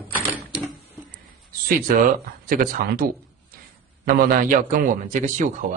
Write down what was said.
碎折这个长度，那么呢，要跟我们这个袖口。